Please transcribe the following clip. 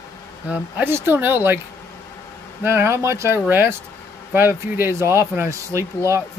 I just don't know, like, no matter how much I rest, if I have a few days off and I sleep a lot,